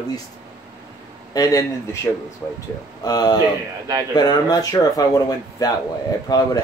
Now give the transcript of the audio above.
At least, and ended the show this way too. Yeah, but I'm not sure if I would have went that way. I probably would have.